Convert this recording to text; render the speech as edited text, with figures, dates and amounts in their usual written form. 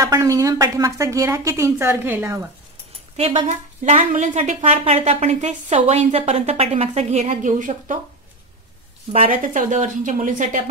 आपण मिनिमम पाठीमागचा घेर हा किती इंचावर घ्यायला हवा? ते बघा, लहान मुलांसाठी फार फार तर आपण इथे 1.25 इंचापर्यंत पाठीमागचा घेर हा घेऊ शकतो. 12 ते 14 वर्षांच्या मुलींसाठी आपण.